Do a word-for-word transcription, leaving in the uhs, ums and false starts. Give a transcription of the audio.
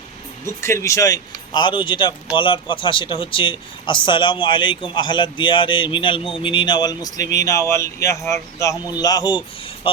দুঃখের বিষয় আরও যেটা বলার কথা সেটা হচ্ছে, আসসালামু আলাইকুম আহলাদ দিয়ারে মিনাল মুমিনিনা ওয়াল মুসলিমিনা ওয়াল ইয়াহদাহমুল্লাহু।